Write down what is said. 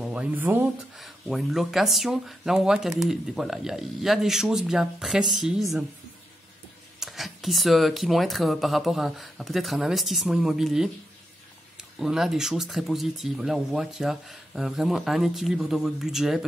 À une vente ou à une location. Là, on voit qu'il y a voilà, il y a des choses bien précises qui vont être par rapport à peut-être un investissement immobilier. On a des choses très positives. Là, on voit qu'il y a vraiment un équilibre dans votre budget.